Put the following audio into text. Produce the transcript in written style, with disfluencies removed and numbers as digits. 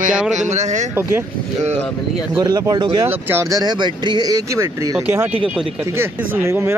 Camera है। Okay, gorilla pod हो गया, चार्जर है, बैटरी है, एक ही बैटरी है। ओके हाँ ठीक है, कोई दिक्कत नहीं। मेरे को मेरा।